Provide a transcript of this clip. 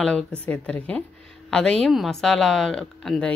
அளவுக்கு சேர்த்துருக்கேன். அதையும் மசாலா அந்த